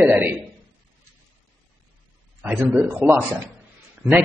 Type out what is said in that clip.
Elərik. Aydındır? Xülasə. Nə